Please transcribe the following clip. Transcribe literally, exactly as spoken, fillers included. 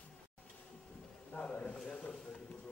Да, да, я, я тоже.